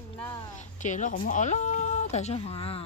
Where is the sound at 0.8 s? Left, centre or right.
Left.